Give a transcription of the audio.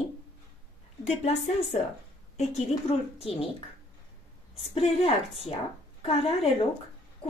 Deplasează echilibrul chimic spre reacția care are loc cu